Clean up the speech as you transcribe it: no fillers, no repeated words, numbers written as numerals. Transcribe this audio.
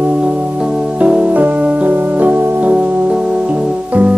(no speech)